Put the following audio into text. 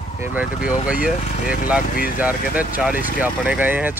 Payment भी हो गई है। 1,20,000 के थे, 40 के अपने गए हैं।